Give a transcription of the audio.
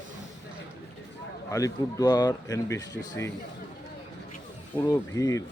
Alipurduar NBSTC পুরো ভিড়।